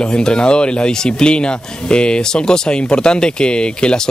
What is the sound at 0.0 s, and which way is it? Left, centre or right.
Speech, centre.